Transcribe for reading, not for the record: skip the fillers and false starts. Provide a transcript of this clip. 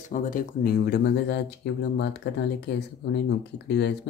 स्वागत है एक न्यू वीडियो में। गाइस आज की वीडियो में बात करने वाले कैसे अपने नोकिया के डिवाइस में।